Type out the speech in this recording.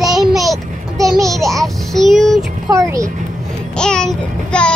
They made a huge party, and the